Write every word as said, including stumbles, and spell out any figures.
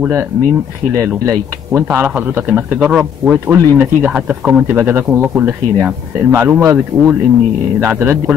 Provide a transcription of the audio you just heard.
من خلاله إليك، وانت على حضرتك انك تجرب وتقول لي النتيجة حتى في comment، يبقى جزاكم الله كل خير. يعني المعلومة بتقول ان العدلات دي.